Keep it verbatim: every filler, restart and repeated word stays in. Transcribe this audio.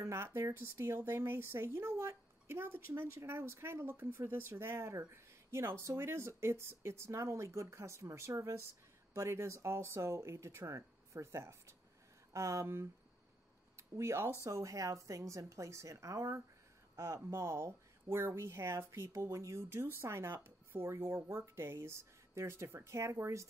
Not there to steal, they may say, you know what, you know that you mentioned it, I was kind of looking for this or that, or, you know, so it is, it's, it's not only good customer service, but it is also a deterrent for theft. Um, we also have things in place in our uh, mall where we have people, when you do sign up for your work days, there's different categories.